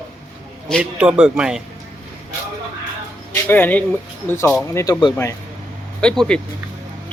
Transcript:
นี่ตัวเบิกใหม่ เฮ้ยอันนี้มือสองอันนี้ตัวเบิกใหม่ เฮ้ยพูดผิด